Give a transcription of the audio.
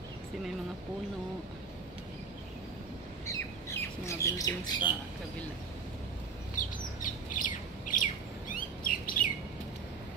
Kasi may mga puno. Tapos mga buildings sa kabila.